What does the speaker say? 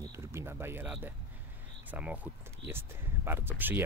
Turbina daje radę. Samochód jest bardzo przyjemny.